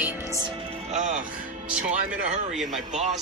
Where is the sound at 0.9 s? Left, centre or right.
Right.